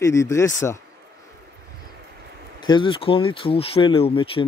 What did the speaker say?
ვიყიდი დღესა. თევზის ქონლით ვუშველეო მე ჩემ.